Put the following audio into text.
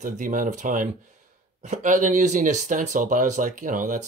the amount of time rather than using a stencil. But I was like, you know,